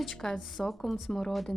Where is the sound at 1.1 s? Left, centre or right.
Centre.